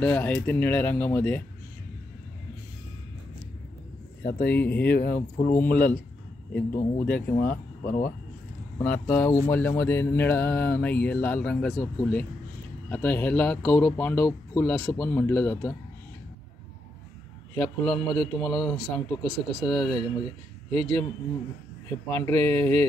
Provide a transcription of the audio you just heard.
आहे ते निळ्या रंगामध्ये. आता हे फुल उमलल एक दोन उद्या किंवा परवा, पण आता उमलल्यामध्ये निळा नाही आहे, लाल रंगाचं फुल आहे. आता ह्याला कौरव पांडव फुल असं पण म्हटलं जातं. ह्या फुलांमध्ये तुम्हाला सांगतो कसं कसं त्याच्यामध्ये हे जे हे पांढरे हे.